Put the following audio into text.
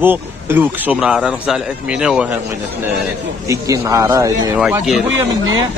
D uksum nhar-a, nexzar latmina waha, winat iggi nhar-a, yeɛni, wa ggi.